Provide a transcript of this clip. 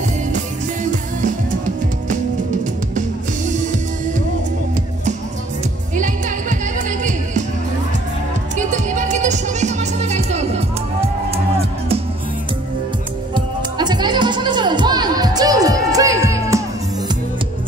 এই লাইনটা আরেকবার গাইবো নাকি? কিন্তু এবার কিন্তু সবাইকে আমার সাথে গাইতে হবে। আচ্ছা গাইবো আমার সাথে, চলো। 1 2 3।